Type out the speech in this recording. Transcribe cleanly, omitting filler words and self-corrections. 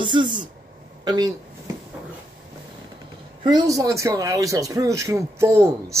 This is, I mean, hearing those lines coming out of Allie's house pretty much confirms.